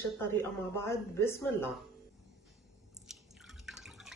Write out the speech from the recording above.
الطريقة مع بعض، بسم الله.